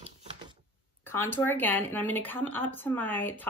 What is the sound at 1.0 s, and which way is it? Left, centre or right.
Speech, centre.